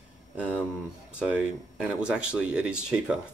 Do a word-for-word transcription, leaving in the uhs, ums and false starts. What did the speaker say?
Um, so, and it was actually, it is cheaper.